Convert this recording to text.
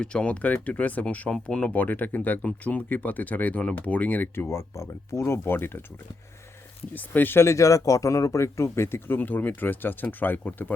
চমৎকার একটি ড্রেস এবং সম্পূর্ণ বডিটা কিন্তু একদম চুমকি পাতে ছাড়া এই ধরনের বোরিংয়ের একটি ওয়ার্ক পাবেন পুরো বডিটা জুড়ে। স্পেশালি যারা কটনের উপর একটু ব্যতিক্রম ধর্মী ড্রেস চাচ্ছেন, ট্রাই করতে পারেন।